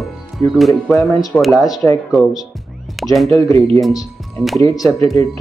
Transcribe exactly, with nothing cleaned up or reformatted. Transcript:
Due to requirements for large track curves, gentle gradients, and grade separated.